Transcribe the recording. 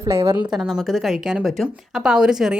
ഫ്ലേവറിൽ തന്നെ നമുക്കിത് കഴിക്കാനും പറ്റും. അപ്പോൾ ആ ഒരു ചെറിയ